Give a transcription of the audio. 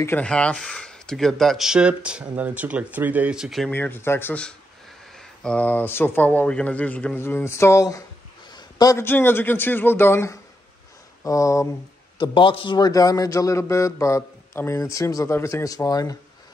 Week and a half to get that shipped, and then it took like 3 days to come here to Texas. So far, what we're gonna do is we're gonna do install. Packaging, as you can see, is well done. The boxes were damaged a little bit, but I mean, it seems that everything is fine.